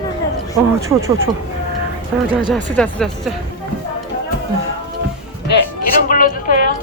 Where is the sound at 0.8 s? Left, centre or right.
Centre.